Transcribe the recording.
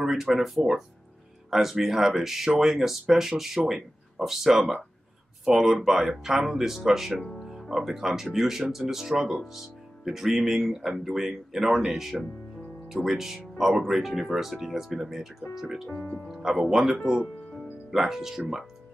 February 24th, as we have a special showing of Selma, followed by a panel discussion of the contributions and the struggles, the dreaming and doing in our nation, to which our great university has been a major contributor. Have a wonderful Black History Month.